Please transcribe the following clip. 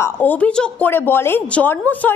অভিযোগ করে বলেন, জন্ম।